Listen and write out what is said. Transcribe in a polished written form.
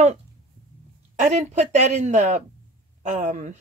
I didn't put that in the